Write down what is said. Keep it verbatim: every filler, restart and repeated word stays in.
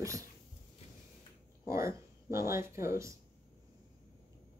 Or my life goes.